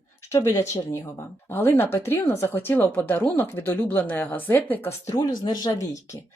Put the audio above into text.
що біля Чернігова. Галина Петрівна захотіла у подарунок від улюбленої газети каструлю з нержавійки.